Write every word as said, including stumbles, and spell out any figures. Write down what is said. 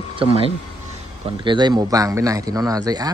cho máy. Còn cái dây màu vàng bên này thì nó là dây áp.